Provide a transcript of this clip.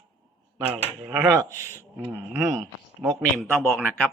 หมกนี่บ่ต้องบอกนะครับ